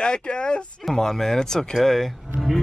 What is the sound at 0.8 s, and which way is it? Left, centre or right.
Speech, centre.